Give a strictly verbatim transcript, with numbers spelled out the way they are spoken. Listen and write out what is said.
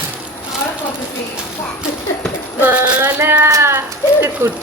മാല.